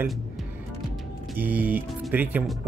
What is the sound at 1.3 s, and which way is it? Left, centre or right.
Speech, centre.